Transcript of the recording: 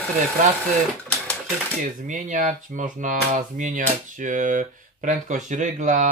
Pracy wszystkie zmieniać, można zmieniać prędkość rygla,